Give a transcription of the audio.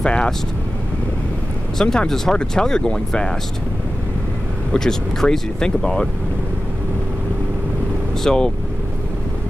Fast, sometimes it's hard to tell you're going fast, which is crazy to think about. So